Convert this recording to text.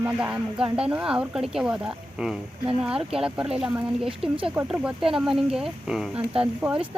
ಗಂಡನೂ ಅವ್ರ ಕಡೆಗೆ ಹೋದ. ನಾನು ಯಾರು ಕೇಳಕ್ಕೆ ಬರಲಿಲ್ಲಮ್ಮ, ನನಗೆ ಎಷ್ಟು ಹಿಂಸೆ ಕೊಟ್ಟರು ಗೊತ್ತೇನಮ್ಮ ನಿಂಗೆ ಅಂತಂದು ಪೊಲೀಸ್.